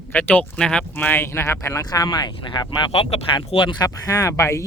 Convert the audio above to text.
กระจกนะครับใหม่นะครับ แผ่นหลังคาใหม่นะครับ มาพร้อมกับผานพวนครับ5ใบ